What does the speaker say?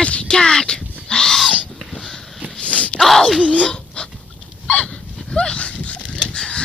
Cat. Oh!